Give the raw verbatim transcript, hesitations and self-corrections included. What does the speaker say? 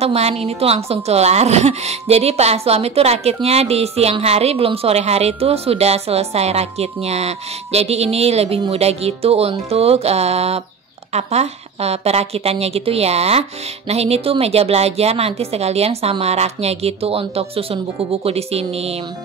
Teman, ini tuh langsung kelar. Jadi pak suami tuh rakitnya di siang hari, belum sore hari tuh sudah selesai rakitnya. Jadi ini lebih mudah gitu untuk uh, apa uh, perakitannya gitu ya. Nah, ini tuh meja belajar nanti sekalian sama raknya gitu untuk susun buku-buku di sini.